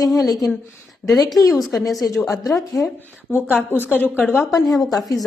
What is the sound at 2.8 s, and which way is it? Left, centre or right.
A woman's voice, left.